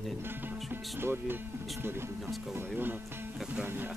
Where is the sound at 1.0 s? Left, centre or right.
Right.